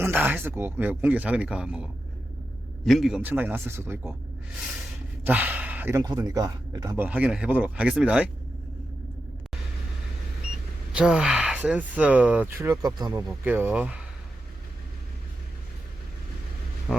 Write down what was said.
죽는다 했을 거고, 공기가 작으니까 뭐 연기가 엄청나게 났을 수도 있고. 자, 이런 코드니까 일단 한번 확인을 해보도록 하겠습니다. 자, 센서 출력값도 한번 볼게요.